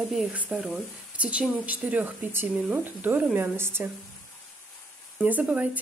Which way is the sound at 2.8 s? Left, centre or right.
Right.